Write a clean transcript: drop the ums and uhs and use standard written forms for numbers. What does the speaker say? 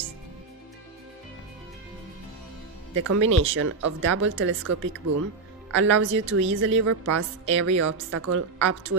The combination of double telescopic boom allows you to easily overpass every obstacle up to